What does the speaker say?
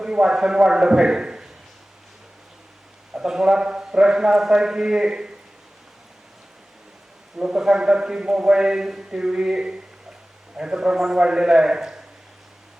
की वाचन वाढलं पाहिजे. आता मुळात प्रश्न असा आहे की लोक सांगतात की मोबाईल, TV ह्याचं प्रमाण वाढलेलं आहे.